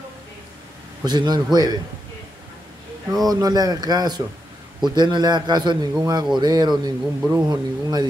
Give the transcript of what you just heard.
O si no, el jueves. No, no le haga caso. Usted no le haga caso a ningún agorero, ningún brujo, ningún adivino.